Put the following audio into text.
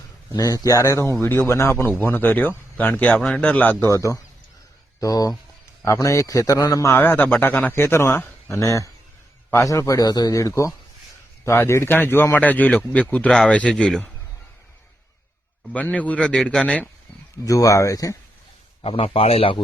અને ત્યારે તો હું વિડીયો બનાવવા પણ ઊભો નતો રહ્યો, કારણ કે આપણને ડર લાગતો હતો. તો આપણે એ ખેતરમાં આવ્યા હતા, બટાકાના ખેતરમાં, અને પાછળ પડ્યો હતો એ દેડકો. તો આ દેડકાને જોવા માટે જોઈ લો, બે કૂતરા આવે છે, જોઈ લો, બંને કૂતરા દેડકાને જોવા આવે છે, આપણા પાળેલા.